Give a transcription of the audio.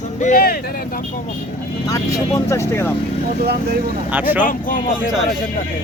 850 টাকা দাম। 800 50।